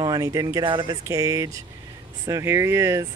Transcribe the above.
He didn't get out of his cage. So here he is.